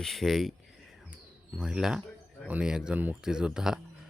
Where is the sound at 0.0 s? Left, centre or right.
Centre.